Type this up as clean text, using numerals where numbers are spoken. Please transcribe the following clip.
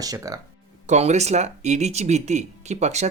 करा. काँग्रेसला ईडीची भीती की पक्षात?